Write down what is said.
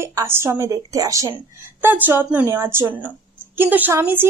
আশ্রমে দেখতে আসেন তার যত্ন নেওয়ার জন্য। কিন্তু স্বামীজি